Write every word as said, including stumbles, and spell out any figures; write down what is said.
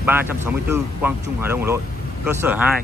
ba trăm sáu mươi tư Quang Trung, Hà Đông, Hà Nội, cơ sở hai.